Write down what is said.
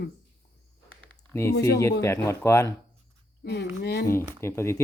นี่ 478งวดก่อน แม่น นี่เต็มปฏิทิน